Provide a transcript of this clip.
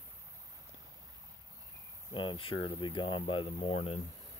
I'm sure it'll be gone by the morning.